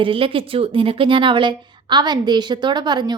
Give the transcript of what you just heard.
തരില്ല കിച്ചു, നിനക്ക് ഞാൻ അവളെ. അവൻ ദേഷ്യത്തോടെ പറഞ്ഞു.